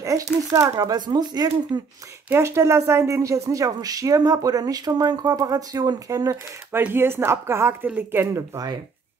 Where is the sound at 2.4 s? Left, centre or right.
Right.